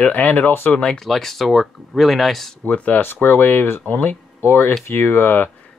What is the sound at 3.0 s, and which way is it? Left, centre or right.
Speech, left.